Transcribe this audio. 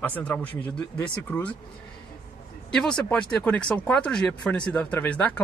A central multimídia desse Cruze. E você pode ter conexão 4G fornecida através da